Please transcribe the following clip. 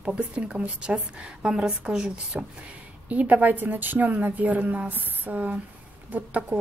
По-быстренькому сейчас вам расскажу все. И давайте начнем, наверное, с вот такого.